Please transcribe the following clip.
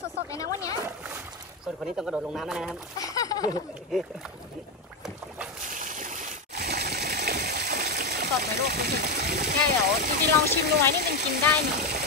สดๆเลยนะวันเนี้ย ส่วนคนนี้ต้องกระโดดลงน้ำแล้วนะครับ สดไหมลูกรู้สึกแค่เดี๋ยวจริงๆลองชิมดูไหมนี่มันกินได้นี่